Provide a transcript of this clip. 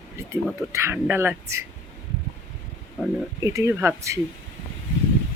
রীতিমতো ঠান্ডা লাগছে, মানে এটাই ভাবছি।